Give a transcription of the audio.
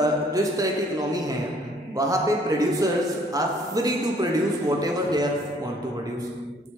जो इस तरह की इकोनॉमी है वहाँ पे producers are free to produce whatever they are want to produce.